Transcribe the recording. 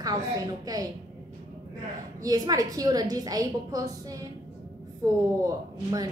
Coffin, okay? Yeah, somebody killed a disabled person for money.